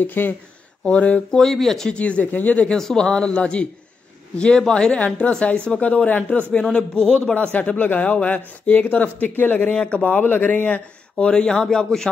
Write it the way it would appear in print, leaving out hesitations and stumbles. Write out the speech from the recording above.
देखें और कोई भी अच्छी चीज़ देखें। ये देखें सुबहान अल्लाह जी, ये बाहर एंट्रेंस है इस वक्त और एंट्रेंस पे इन्होंने बहुत बड़ा सेटअप लगाया हुआ है। एक तरफ टिक्के लग रहे हैं, कबाब लग रहे हैं और यहाँ पे आपको।